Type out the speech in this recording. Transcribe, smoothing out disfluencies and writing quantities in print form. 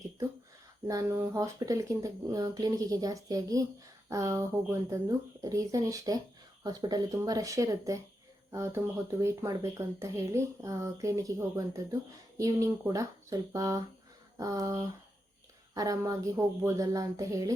ಇತ್ತು. ನಾನು ಹಾಸ್ಪಿಟಲ್ಗಿಂತ ಕ್ಲಿನಿಕ್ಕಿಗೆ ಜಾಸ್ತಿಯಾಗಿ ಹೋಗುವಂಥದ್ದು. ರೀಸನ್ ಇಷ್ಟೇ, ಹಾಸ್ಪಿಟಲ್ಲಿ ತುಂಬ ರಶ್ ಇರುತ್ತೆ, ತುಂಬ ಹೊತ್ತು ವೆಯ್ಟ್ ಮಾಡಬೇಕು ಅಂತ ಹೇಳಿ ಕ್ಲಿನಿಕ್ಕಿಗೆ ಹೋಗುವಂಥದ್ದು. ಈವ್ನಿಂಗ್ ಕೂಡ ಸ್ವಲ್ಪ ಆರಾಮಾಗಿ ಹೋಗ್ಬೋದಲ್ಲ ಅಂತ ಹೇಳಿ.